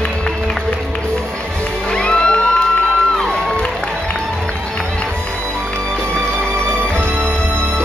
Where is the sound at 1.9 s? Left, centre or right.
Centre.